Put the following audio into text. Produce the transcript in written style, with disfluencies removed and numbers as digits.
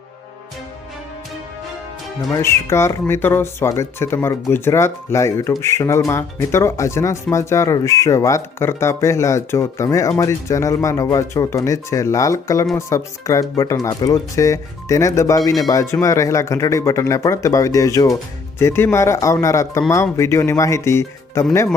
નમસ્કાર મિત્રો, સ્વાગત છે તમારું ગુજરાત લાઈવ યુટ્યુબ ચેનલમાં. મિત્રો, આજના સમાચાર વિશે વાત કરતા પહેલાં જો તમે અમારી ચેનલમાં નવા છો તો નીચે લાલ કલરનું સબસ્ક્રાઇબ બટન આપેલું જ છે, તેને દબાવીને બાજુમાં રહેલા ઘંટડી બટનને પણ દબાવી દેજો, જેથી મારા આવનારા તમામ વિડીયોની માહિતી તમને.